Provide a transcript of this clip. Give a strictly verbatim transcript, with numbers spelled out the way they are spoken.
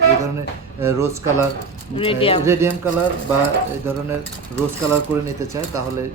এই ধরনের rose colour, Radium। Radium colour বা এই ধরনের রোজ কালার করে নিতে চায়, তাহলে।